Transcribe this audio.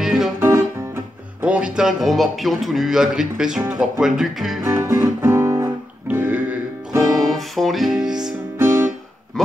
On vit un gros morpion tout nu agrippé sur trois poils du cul. Des profondis.